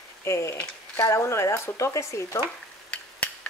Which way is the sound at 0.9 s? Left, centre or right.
Left.